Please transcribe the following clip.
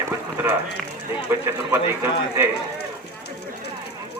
मात्र एक बच्च्या स्वरूपात एक धाव मिळते.